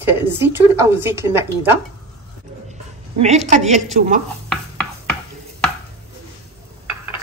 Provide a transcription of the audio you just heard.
الزيتون او زيت المائدة، معلقه ديال الثومه.